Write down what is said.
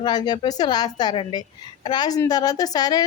అని చెప్పేసి రాస్తారండి. రాసిన తర్వాత సరే.